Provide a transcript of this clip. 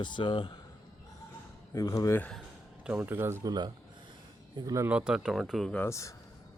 এইভাবে টমেটো গাছগুলা, এগুলা লতা টমেটো গাছ।